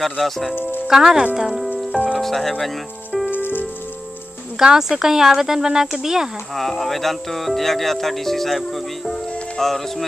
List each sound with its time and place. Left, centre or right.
0.0 s speech: centre
0.6 s speech: left
0.8 s speech: centre
3.3 s rain on surface: left
4.6 s speech: centre
6.5 s speech: centre